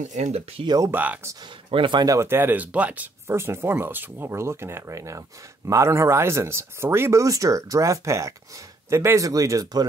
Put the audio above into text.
In the P.O. Box. We're going to find out what that is, but first and foremost, what we're looking at right now. Modern Horizons, 3 booster draft pack. They basically just put